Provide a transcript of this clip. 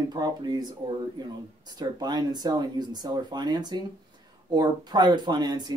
Properties or, you know, start buying and selling using seller financing or private financing.